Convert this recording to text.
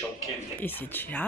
И сейчас.